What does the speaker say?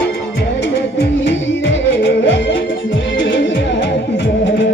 જતી રે.